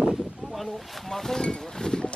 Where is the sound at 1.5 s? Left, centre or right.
Centre.